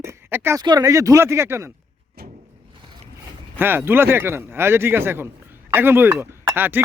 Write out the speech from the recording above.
এক কাজ করেন, এই যে ধুলা থেকে একটা নেন। হ্যাঁ, ধুলা থেকে একটা নেন। হ্যাঁ, ঠিক আছে, এখন এখন বুঝবো। হ্যাঁ, ঠিক।